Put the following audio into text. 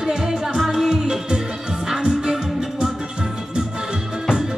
내가 아니 사는 게 무엇이.